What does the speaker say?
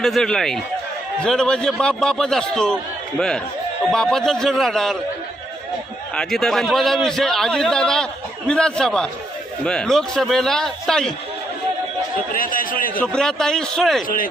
जड राहील. जड म्हणजे बाप बापच असतो. बापाचच जड राहणार. अजितदादा. महत्वाचा विषय अजितदादा विधानसभा, लोकसभेला ताई सुप्रियाताई सुळे.